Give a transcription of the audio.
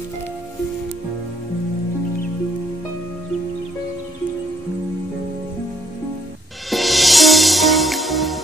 (no speech)